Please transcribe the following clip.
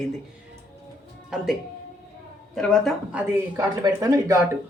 అంతే. తర్వాత అది కాట్లు పెడతాను. ఈ డాటు.